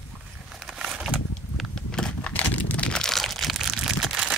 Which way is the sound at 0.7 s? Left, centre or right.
Centre.